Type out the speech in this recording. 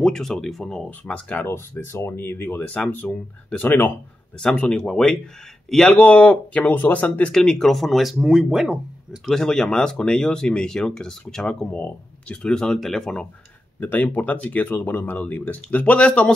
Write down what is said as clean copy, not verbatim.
Muchos audífonos más caros de Sony, digo de Samsung, de Sony no, de Samsung y Huawei. Y algo que me gustó bastante es que el micrófono es muy bueno. Estuve haciendo llamadas con ellos y me dijeron que se escuchaba como si estuviera usando el teléfono. Detalle importante si quieres unos buenos manos libres. Después de esto vamos